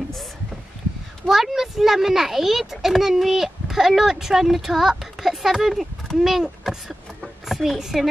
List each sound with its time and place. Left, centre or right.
1.2 s a child's voice: centre